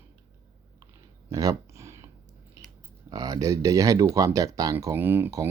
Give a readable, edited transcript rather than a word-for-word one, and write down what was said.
นะครับ เดี๋ยวจะให้ดูความแตกต่างของ